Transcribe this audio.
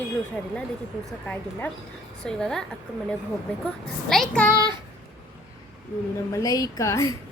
ಈಗಲೂ ಹುಷಾರಿಲ್ಲ, ಅದಕ್ಕೆ ಕೂರ್ಸೋಕ್ಕಾಗಿಲ್ಲ. ಸೊ ಇವಾಗ ಅಕ್ಕನ ಮನೆಗೆ ಹೋಗಬೇಕು. ಲೈಕಾ, ಇವಳು ನಮ್ಮ ಲೈಕಾ.